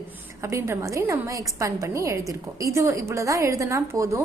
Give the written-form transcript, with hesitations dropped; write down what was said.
அப்படின்ற மாதிரி நம்ம எக்ஸ்பேண்ட் பண்ணி எழுதியிருக்கோம். இது இவ்வளோதான் எழுதுனா போதும்.